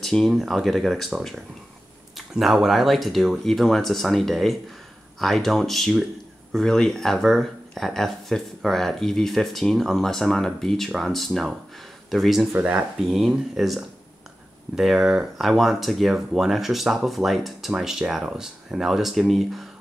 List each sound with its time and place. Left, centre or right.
0.0 s speech: centre
12.5 s speech: centre
13.0 s speech: centre